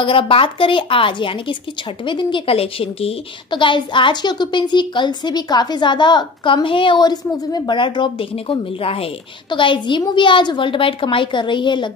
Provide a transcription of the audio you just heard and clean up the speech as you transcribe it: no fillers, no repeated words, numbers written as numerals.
अगर आप बात करें आज यानी कि इसके छठवें दिन के कलेक्शन की, तो गाइज आज की ऑक्यूपेंसी कल से भी काफी ज्यादा कम है और इस मूवी में बड़ा ड्रॉप देखने को मिल रहा है। तो गाइज ये मूवी आज वर्ल्ड वाइड कमाई कर रही है।